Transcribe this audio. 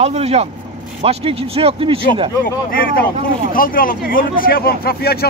Kaldıracağım. Başka kimse yok değil mi içinde? Yok, diğeri tamam. Bunu bir kaldıralım. Bu yolu bir şey yapalım. Trafiği açalım.